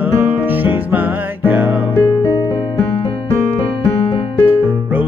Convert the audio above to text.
She's my gal.